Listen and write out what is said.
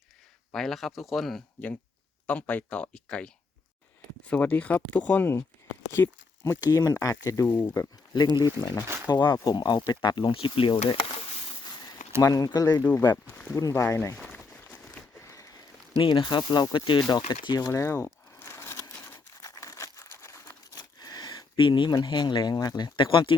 ไปแล้วครับทุกคนยังต้องไปต่ออีกไกล สวัสดีครับทุกคนคลิปเมื่อกี้มันอาจจะดูแบบเร่งรีบหน่อยนะ เพราะว่าผมเอาไปตัดลงคลิปเรียวด้วย มันก็เลยดูแบบวุ่นวายหน่อย นี่นะครับเราก็เจอดอกกระเจียวแล้ว ปีนี้มันแห้งแล้งมากเลย แต่ความจริง